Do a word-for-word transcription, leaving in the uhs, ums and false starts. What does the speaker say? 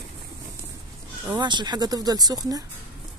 اهو عشان الحاجة تفضل سخنة.